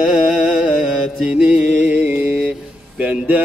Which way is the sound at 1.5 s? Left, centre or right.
Right.